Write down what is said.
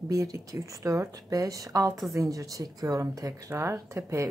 1, 2, 3, 4, 5, 6 zincir çekiyorum tekrar. Tepeye.